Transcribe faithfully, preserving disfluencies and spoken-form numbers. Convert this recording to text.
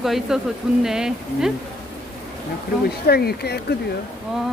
가 있어서 좋네. 응? 그리고 시장이 깨끗해요. 어.